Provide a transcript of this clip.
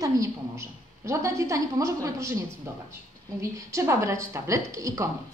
Mi nie pomoże. Żadna dieta nie pomoże, w ogóle proszę nie cudować. Mówi, trzeba brać tabletki i koniec.